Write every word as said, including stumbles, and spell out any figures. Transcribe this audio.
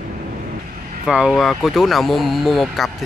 Vào cô chú nào mua mua một cặp thì.